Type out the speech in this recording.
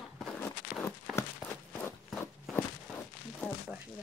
I brush it.